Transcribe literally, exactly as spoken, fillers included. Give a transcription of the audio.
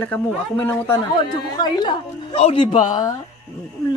Kamo, ako may nangutana. Oh, ko kaila. Oh, di ba?